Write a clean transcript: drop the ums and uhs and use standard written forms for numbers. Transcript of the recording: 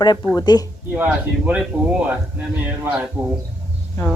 บ่ได้ปูติ ที่ว่าสิบ่ได้ปูอ่ะแน่แม่ว่าให้ปู โอ